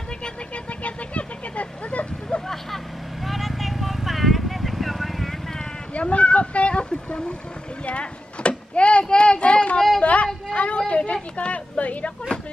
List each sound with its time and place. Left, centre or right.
0.7 s vehicle: left
2.4 s vehicle: centre
5.9 s a sound: left